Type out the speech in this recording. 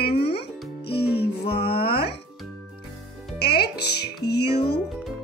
N E 1 H U.